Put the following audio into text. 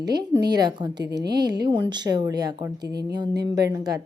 ಇಲ್ಲಿ ನೀರು ಹಾಕ್ಕೊತಿದ್ದೀನಿ. ಇಲ್ಲಿ ಹುಣಸೆ ಹುಳಿ ಹಾಕ್ಕೊತಿದ್ದೀನಿ, ಒಂದು ನಿಂಬೆಹಣ್ಣು.